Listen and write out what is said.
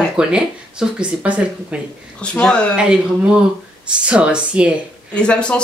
On connaît, sauf que c'est pas celle qu'on connaît. Franchement, Genre, elle est vraiment sorcière. Les âmes sont